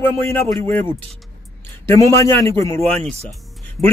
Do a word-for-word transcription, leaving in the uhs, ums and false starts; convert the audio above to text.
Bwe muyina buli weebuti, temumanyi ani gwe mulwanyisa. Buli.